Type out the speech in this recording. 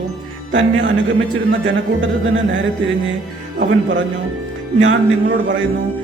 തന്നെ അനുഗമിച്ചിരുന്ന ജനക്കൂട്ടത്തിന് നേരെ തിരിഞ്ഞ് അവൻ പറഞ്ഞു, ഞാൻ നിങ്ങളോട് പറയുന്നു,